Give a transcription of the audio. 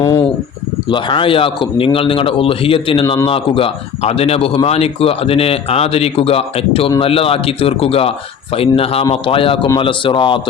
ലഹായാക്കും, നിങ്ങൾ നിങ്ങളുടെ ഉൽഹിയത്തിനെ നന്നാക്കുക, അതിനെ ബഹുമാനിക്കുക, അതിനെ ആദരിക്കുക, ഏറ്റവും നല്ലതാക്കി തീർക്കുക. ഫഇന്നഹാ മതായാക്കും അല സിറാത്ത്.